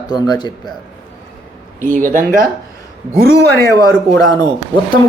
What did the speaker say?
తత్వంగా చెప్పారు. ఈ విధంగా గురువు అనేవారు కూడాను ఉత్తమ.